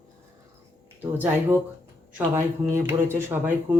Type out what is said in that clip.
তো যাই হোক, সবাই ঘুমিয়ে পড়েছে, সবাই ঘুম।